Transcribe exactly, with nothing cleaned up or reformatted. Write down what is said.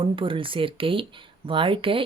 பொன்பொருள் சேர்க்கை, வாழ்க்கை.